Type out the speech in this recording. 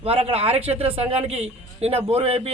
వారు అక్కడ ఆర్యక్షత్రియ సంఘానికి నిన్న బోరు వేపి.